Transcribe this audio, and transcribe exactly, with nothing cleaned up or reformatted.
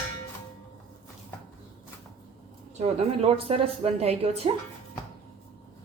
જો તમે, લોટ સરસ બંધાઈ ગયો છે.